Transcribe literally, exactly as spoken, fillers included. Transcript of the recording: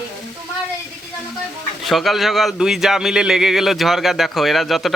তোমার এইদিকে যেন কয়। সকাল সকাল দুই যা মিলে লেগে গেল ঝরগা। দেখো এরা যতটা।